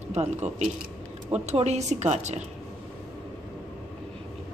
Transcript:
बंद गोभी और थोड़ी सी गाजर।